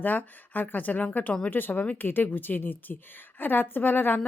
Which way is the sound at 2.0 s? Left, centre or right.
Left.